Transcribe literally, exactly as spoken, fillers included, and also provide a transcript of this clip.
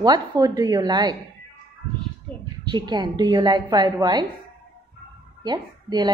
What food do you like? Chicken. Chicken. Do you like fried rice? Yes. Do you like